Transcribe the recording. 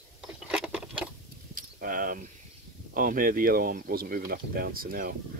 Arm here, the yellow arm wasn't moving up and down, so now